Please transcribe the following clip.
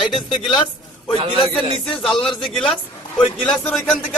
সাইডের যে গিলাস, ওই গিলাসের নিচে জানলার যে গিলাস, ওই গিলাসের ওইখান থেকে।